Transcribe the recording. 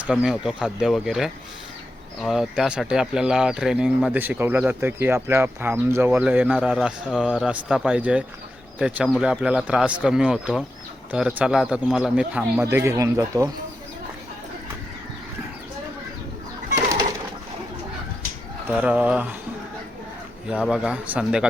कमी होतो खाद्य वगैरे. त्यासाठी आपल्याला ट्रेनिंगमध्ये शिकवलं जातं की आपल्या फार्मजवळ येणारा रस्ता पाहिजे, त्याच्यामुळे आपल्याला त्रास कमी होतो. तर चला, आता तुम्हाला मी फार्ममध्ये घेऊन जातो. तर या बघा, संध्याकाळ.